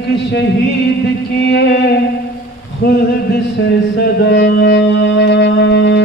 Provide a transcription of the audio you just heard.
शहीद किए खुल्द से सदा।